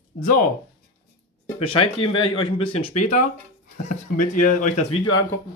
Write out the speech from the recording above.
So, Bescheid geben werde ich euch ein bisschen später, damit ihr euch das Video angucken.